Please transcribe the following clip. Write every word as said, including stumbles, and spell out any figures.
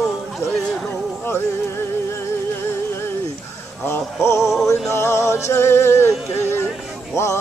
Apoi na jeke.